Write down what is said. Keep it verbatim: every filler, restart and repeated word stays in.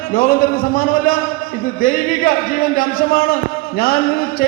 ലോകം തരുന്ന സമ്മാനമല്ല, ഇത് ദൈവിക ജീവന്റെ അംശമാണ്. ഞാൻ ഇത്.